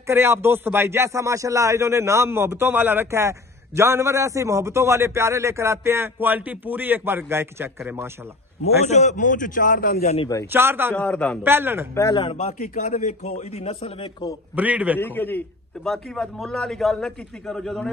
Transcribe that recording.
करें आप दोस्त भाई, जैसा माशाल्लाह इन्होंने नाम मोहब्बतों वाला रखा है, जानवर ऐसे मोहब्बतों वाले प्यारे लेकर आते हैं। क्वालिटी पूरी एक बार गाय की चेक करें माशाल्लाह। मुंह चो चार दांत जानी भाई। चार दांत। चार दांत। पहलन। पहलन। बाकी कद वेखो, इदी नस्ल वेखो, ब्रीड वेखो। ठीक है जी। ते बाकी बात मुल्ला वाली गल ना कीती करो जदों।